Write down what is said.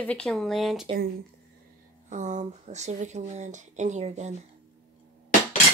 If it can land in, let's see if it can land in here again.